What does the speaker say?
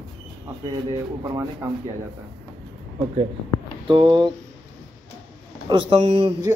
और फिर वो परमाने काम किया जाता है। ओके, तो रुस्तम जी।